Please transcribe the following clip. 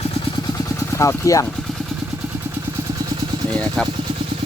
ข้าวเที่ยง นี่นะครับ